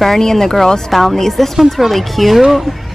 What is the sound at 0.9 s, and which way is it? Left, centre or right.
Speech, centre.